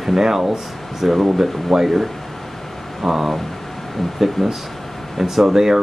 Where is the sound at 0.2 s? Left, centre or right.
Centre.